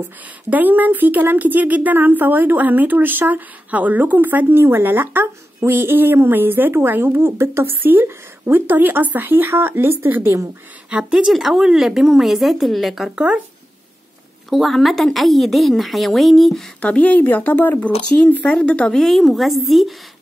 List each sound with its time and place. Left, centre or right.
0.5 s a woman's voice: right
5.2 s a woman's voice: right
10.9 s a woman's voice: centre
14.5 s speech: centre
16.8 s speech: left
18.9 s speech: centre